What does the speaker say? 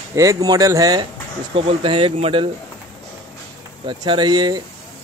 एक मॉडल है, इसको बोलते हैं एक मॉडल। तो अच्छा रहिए।